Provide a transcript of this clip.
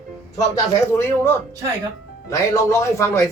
ชอบอาจารย์แสงสุรีรุ่งโรจน์ ใช่ครับ ไหนลองร้องให้ฟังหน่อย